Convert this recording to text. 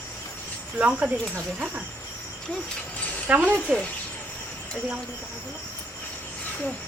লঙ্কা দেখে খাবে। হ্যাঁ, কেমন হয়েছে? এদিকে আমাদের।